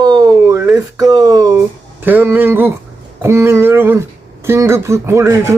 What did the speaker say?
Let's go. 대한민국 국민 여러분, 긴급 속보를.